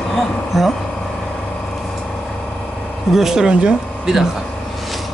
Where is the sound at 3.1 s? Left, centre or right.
Centre.